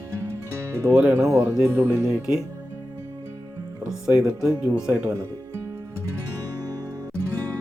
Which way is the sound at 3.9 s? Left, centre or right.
Centre.